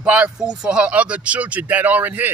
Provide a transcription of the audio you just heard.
Buy food for her other children that aren't his.